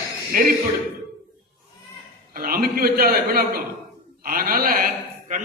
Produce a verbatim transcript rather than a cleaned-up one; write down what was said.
நெறிப்படுத்தும். அதை அமுக்கி வச்சா அதை வீணாவிடும். அதனால.